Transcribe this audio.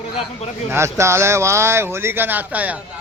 नाश्ता आलाय Y, Holy का नाश्ता या.